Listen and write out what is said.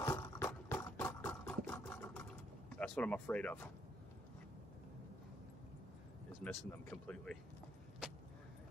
That's what I'm afraid of, is missing them completely.